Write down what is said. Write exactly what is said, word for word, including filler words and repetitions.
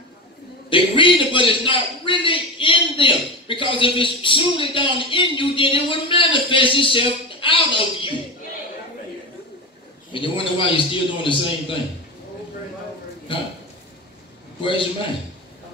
They read it, but it's not really in them. Because if it's truly down in you, then it would manifest itself out of you. And you wonder why you're still doing the same thing. Huh? Where's your mind?